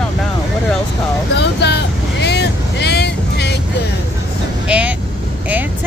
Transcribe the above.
Don't know. What are those called? Those are ant tankers. Ant.